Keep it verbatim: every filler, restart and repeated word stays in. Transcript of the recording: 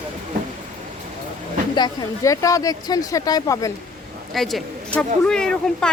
দেখেন, যেটা দেখছেন সেটাই পাবেন। এই যে সবগুলোই এরকম।